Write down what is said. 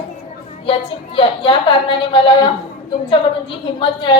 या कारणाने मला तुमच्याकडून जी हिंमत मिळाली.